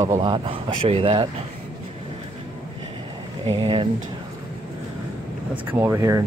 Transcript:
A lot. I'll show you that. And let's come over here and